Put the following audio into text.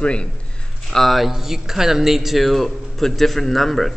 Green. You kind of need to put different number.